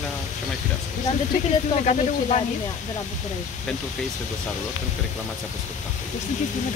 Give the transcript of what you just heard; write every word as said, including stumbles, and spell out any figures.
Cea mai firească. Dar de ce credeți că au venit cei de la, de la București? Pentru că este dosarul lor, pentru că reclamația a fost făcută acolo. Deci sunt chestiuni.